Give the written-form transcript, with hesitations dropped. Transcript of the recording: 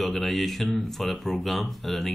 Organization for a program running.